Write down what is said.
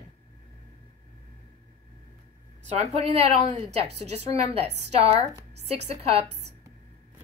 So I'm putting that all in the deck. So just remember that. Star, Six of Cups,